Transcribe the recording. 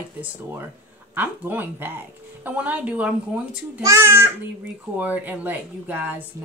This store. I'm going back. And when I do, I'm going to definitely record and let you guys know.